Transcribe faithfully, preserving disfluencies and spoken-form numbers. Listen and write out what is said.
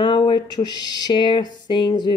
Hour to share things with.